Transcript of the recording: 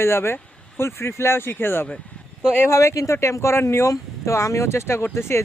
যাবে, full free ফ্লাইও শিখে যাবে। তো এভাবে কিন্তু টেম করার নিয়ম। তো আমিও চেষ্টা করতেছি।